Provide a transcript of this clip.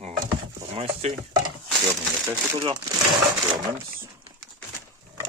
Pamaistīja. Pilnīgi pēsikuļo. Pilnings.